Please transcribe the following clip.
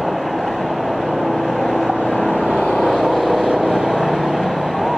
(no speech)